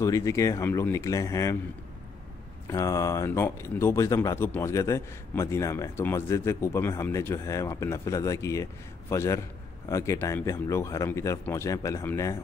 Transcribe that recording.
हो रही थी कि हम लोग निकले हैं 2 बजे तक हम रात को पहुंच गए थे मदीना में। तो मस्जिद क़ुबा में हमने जो है वहाँ पे नफिल अदा की है। फ़जर के टाइम पे हम लोग हरम की तरफ पहुँचे हैं। पहले हमने